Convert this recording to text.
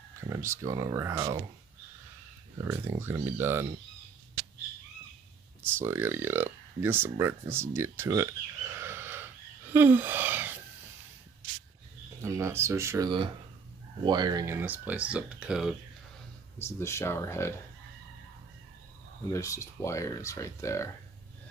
Kind of just going over how everything's going to be done. So I got to get up, get some breakfast, and get to it. I'm not so sure the wiring in this place is up to code. This is the shower head, and there's just wires right there.